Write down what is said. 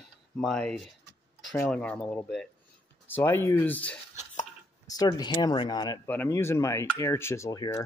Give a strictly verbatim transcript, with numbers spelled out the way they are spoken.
My trailing arm a little bit. So I used, started hammering on it, but I'm using my air chisel here.